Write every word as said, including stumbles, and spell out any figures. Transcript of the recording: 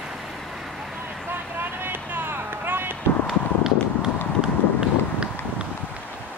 Sandra, anna mennä!